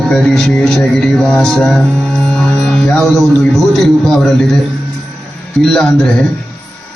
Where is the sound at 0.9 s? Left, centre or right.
Centre.